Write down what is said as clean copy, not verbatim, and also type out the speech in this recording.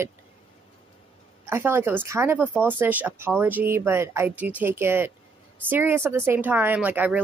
I felt like it was kind of a false-ish apology, but I do take it serious at the same time. Like, I